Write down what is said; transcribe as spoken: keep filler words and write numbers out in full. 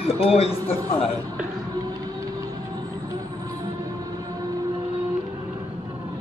Ой, Стефан.